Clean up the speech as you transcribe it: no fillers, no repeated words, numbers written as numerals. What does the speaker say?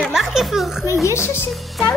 Mag ik even? Mijn zussen zit thuis.